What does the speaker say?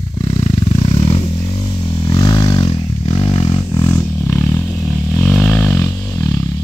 (no speech)